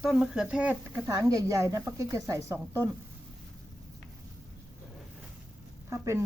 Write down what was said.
ต้นมะเขือเทศกระถางใหญ่ๆนะป้ากิ๊กจะใส่สองต้น ถ้าเป็น